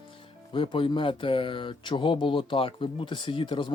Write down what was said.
Ви поймете, чого було так, ви будете сидіти, розмовляти.